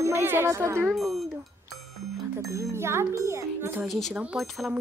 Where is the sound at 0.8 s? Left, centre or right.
Centre.